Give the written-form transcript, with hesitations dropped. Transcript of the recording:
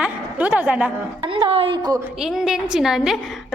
2000 ಅಂದಾಯ್ಕು ಇಂದೆಂಚಿನ ಅಂದೆ.